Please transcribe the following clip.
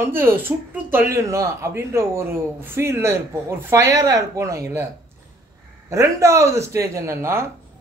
வந்து சுட்டு தள்ளிடணும் அப்படின்ற ஒரு ஃபீலில் இருப்போம், ஒரு ஃபயராக இருப்போம்னு வைங்களேன். ரெண்டாவது ஸ்டேஜ் என்னென்னா,